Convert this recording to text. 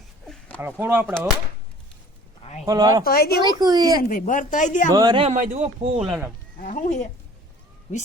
હાલો, ખોલો આપણે હવે. ખોલો, હાલો. તો આઈ દે કિશનભાઈ, બર તો આઈ દે આમ. બરે માં દો ફૂલ આનામ. હા, શું છે?